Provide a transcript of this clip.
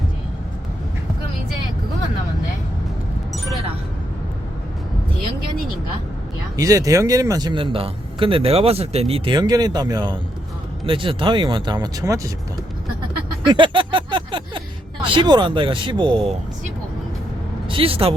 그럼 이제 그것만 남았네. 출해라. 대형 견인인가? 야. 이제 대형 견인만 치면 된다. 근데 내가 봤을 때 네 대형 견인 따면 내 진짜 다행이한테 아마 처맞지 싶다. 15로 한다 이가 15. 15. 시스타.